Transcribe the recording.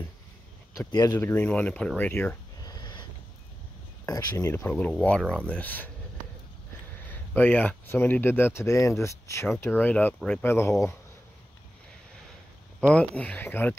Took the edge of the green one and put it right here. I actually need to put a little water on this. But yeah, somebody did that today and just chunked it right up, right by the hole. But got it.